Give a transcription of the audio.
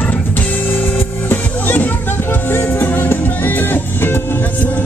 You know that's what keeps me rocking, baby. That's what.